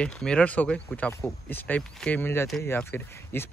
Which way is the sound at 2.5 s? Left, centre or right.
Centre.